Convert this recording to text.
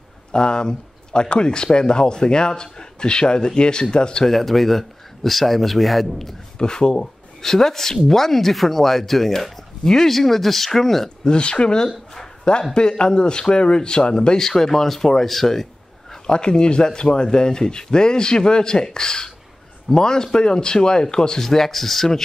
I could expand the whole thing out to show that, yes, it does turn out to be the same as we had before. So that's one different way of doing it. Using the discriminant. The discriminant, that bit under the square root sign, the b squared minus 4ac, I can use that to my advantage. There's your vertex. Minus b on 2a, of course, is the axis of symmetry.